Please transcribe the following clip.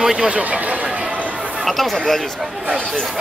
も行きましょうか。頭さん大丈夫ですか？大丈夫ですか？